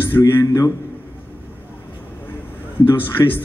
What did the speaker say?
Construyendo dos gestos.